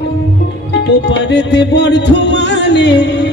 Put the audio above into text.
ওপারেতে বর্ধমানে।